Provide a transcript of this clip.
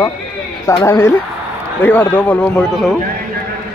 ସାଧା ମିଲ୍ ଦେଖିପାରୁଥିବ, ବୋଲବମ୍ ଭକ୍ତ ସବୁ।